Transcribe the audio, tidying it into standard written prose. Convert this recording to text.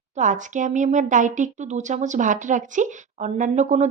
তো আজকে আমি আমার ডায়েটে একটু 2 চামচ ভাত রাখছি, অন্যান্য কোনো।